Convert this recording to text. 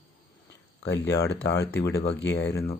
Kalliad താഴ്ത്തിവിടുകയായിരുന്നു.